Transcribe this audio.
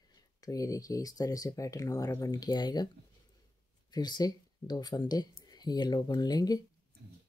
तो ये देखिए इस तरह से पैटर्न हमारा बन के आएगा। फिर से दो फंदे येलो बुन लेंगे।